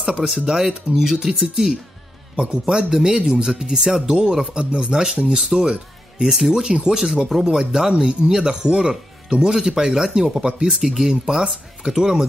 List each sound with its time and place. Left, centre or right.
0.3 s speech: centre
2.3 s a man's voice: right
2.9 s speech: centre